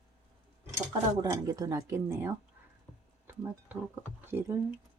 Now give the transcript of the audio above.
젓가락으로 하는 게 더 낫겠네요. 토마토 껍질을.